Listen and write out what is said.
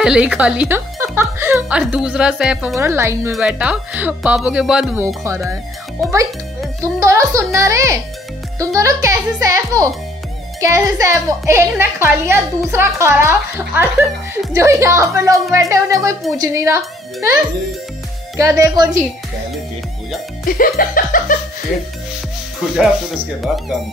पहले ही खा लिया और दूसरा सैफ हमारा लाइन में बैठा, पापा के बाद वो खा रहा है। ओ भाई तुम दोनों सुनना रे, तुम दोनों कैसे सैफ हो, कैसे सैफ हो? एक ने खा लिया, दूसरा खा रहा, और जो यहाँ पे लोग बैठे उन्हें कोई पूछ नहीं रहा है? क्या देखो जी, पहले पेट पूजा, पेट पूजा फिर उसके बाद काम।